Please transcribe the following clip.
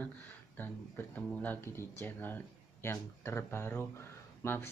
Dan bertemu lagi di channel yang terbaru. Maaf.